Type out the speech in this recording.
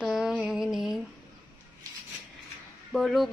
Yang ini. Bolu.